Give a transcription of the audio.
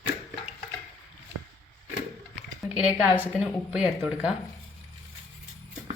നമുക്കിതിലേക്ക് ആവശ്യത്തിന് ഉപ്പ് ചേർത്ത് കൊടുക്കാം.